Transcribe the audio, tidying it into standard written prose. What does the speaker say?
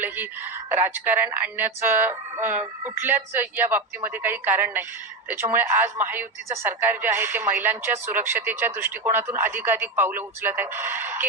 कुठलंही राजकारण आणण्याचं कुठल्याच या बाबतीमध्ये काही कारण नाही. त्याच्यामुळे आज महायुतीचं सरकार जे आहे ते महिलांच्या सुरक्षतेच्या दृष्टिकोनातून अधिकाधिक पावलं उचलत आहे.